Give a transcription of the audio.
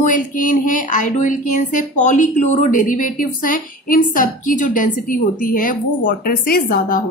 Alkene है, iodo alkanes है, पॉलीक्लोरो derivatives हैं, इन सब की जो डेंसिटी होती है वो वाटर से ज्यादा होती है।